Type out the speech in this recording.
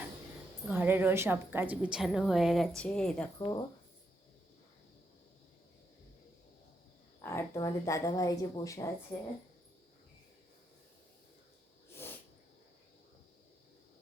ঘরেরও সব কাজ গুছানো হয়ে গেছে, এই দেখো। আর তোমাদের দাদাভাই যে বসে আছে।